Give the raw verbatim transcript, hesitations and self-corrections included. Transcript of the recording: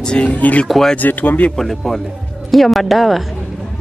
Je, ilikuwaje? Tuambie polepole. Hiyo madawa.